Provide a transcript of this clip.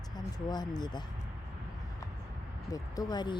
참 좋아합니다. 맥도가리.